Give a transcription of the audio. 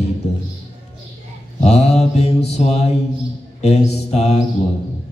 Vida. Abençoai esta água.